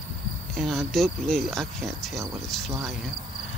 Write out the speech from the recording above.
And I do believe, I can't tell what it's flying.